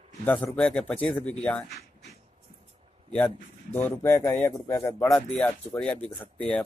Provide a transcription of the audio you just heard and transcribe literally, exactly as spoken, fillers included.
दस रुपये के पच्चीस बिक जाएँ या दो रुपये का एक रुपये का बड़ा दिया चुकड़िया बिक सकती है।